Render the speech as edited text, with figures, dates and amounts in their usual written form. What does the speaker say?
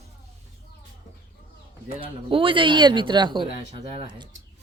ওই যে ইয়ের ভিতরে রাখো। সাজায় রাখে।